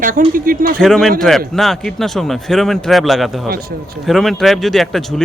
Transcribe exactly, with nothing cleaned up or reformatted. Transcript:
এখন কি কীটনাশক দেওয়া ফেরোমেন ট্র্যাপ, না কীটনাশক নয়, ফেরোমেন ট্র্যাপ লাগাতে হবে। আচ্ছা, আচ্ছা। ফেরোমেন ট্র্যাপ যদি একটা ঝুলি।